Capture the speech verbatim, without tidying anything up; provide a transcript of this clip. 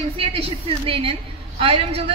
Cinsiyet eşitsizliğinin, ayrımcılığın.